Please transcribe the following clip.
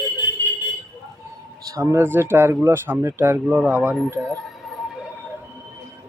সামনের যে টায়ারগুলো, সামনের টায়ারগুলো রাবারিং টায়ার।